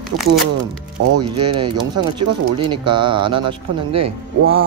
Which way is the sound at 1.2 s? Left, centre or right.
Centre.